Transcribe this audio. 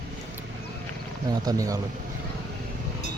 आणि आता निघालो.